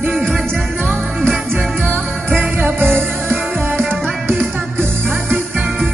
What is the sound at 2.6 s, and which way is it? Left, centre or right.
Music, right.